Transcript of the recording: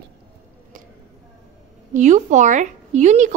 U for unicorn.